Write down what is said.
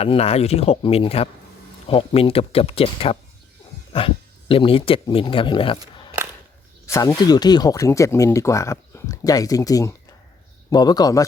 หนาอยู่ที่ 6 มิลครับ 6 มิลเกือบเกือบ7ครับ อ่ะเล่มนี้ 7 มิลครับเห็นไหมครับ สันจะอยู่ที่6ถึง7มิลดีกว่าครับ ใหญ่จริง ๆ บอกไว้ก่อนว่า